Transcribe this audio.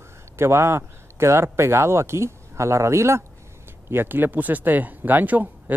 Que va a quedar pegado aquí a la radila. Y aquí le puse este gancho.